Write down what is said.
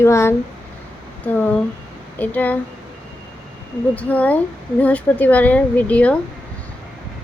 One. তো এটা বোধহয় বৃহস্পতিবারের ভিডিও।